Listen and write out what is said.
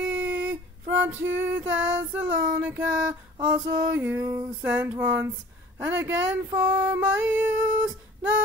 For unto Thessalonica also you sent once, and again for my use.